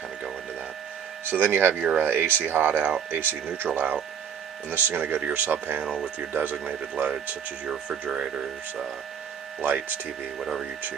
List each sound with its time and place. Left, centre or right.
1.2 s speech: right
5.9 s speech: right
6.3 s speech: right
8.1 s speech: right
9.7 s speech: right